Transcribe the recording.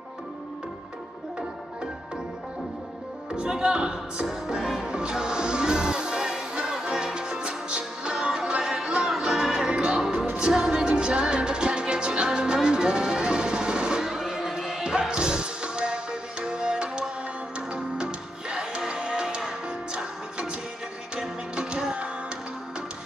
ช่วยกัน ก็รู้เธอไม่จริงใจ but can't get you out of my mind. เจอเธอครั้งแรก baby you are the one. Yeah. ทักไม่กี่ทีได้คุยกันไม่กี่คำ.